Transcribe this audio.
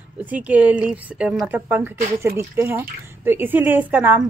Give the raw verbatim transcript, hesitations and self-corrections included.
उसी के लीव्स मतलब पंख के जैसे दिखते हैं, तो इसीलिए इसका नाम।